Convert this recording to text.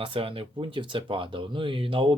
Населених пунктів це падало. Ну і на.